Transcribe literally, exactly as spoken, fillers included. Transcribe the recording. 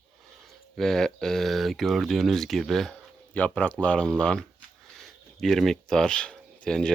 Ve e, gördüğünüz gibi yapraklarından bir miktar tencere.